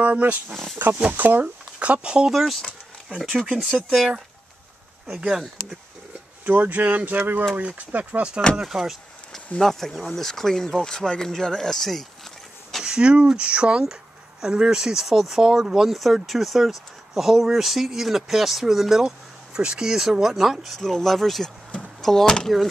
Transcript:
Armrest, a couple of cup holders, and two can sit there. Again, the door jambs everywhere where you expect rust on other cars. Nothing on this clean Volkswagen Jetta SE. Huge trunk and rear seats fold forward, 1/3, 2/3, the whole rear seat, even a pass through in the middle for skis or whatnot. Just little levers you pull on here.